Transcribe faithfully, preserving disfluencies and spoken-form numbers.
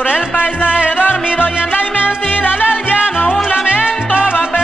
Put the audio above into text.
El paisaje dormido y en la inmensidad del llano un lamento va.